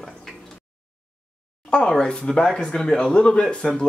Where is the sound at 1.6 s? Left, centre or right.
Centre.